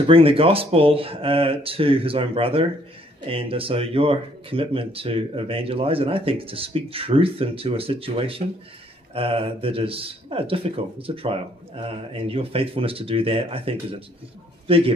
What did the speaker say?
To bring the gospel to his own brother. And so your commitment to evangelize, and I think to speak truth into a situation that is difficult, it's a trial. And your faithfulness to do that, I think, is a big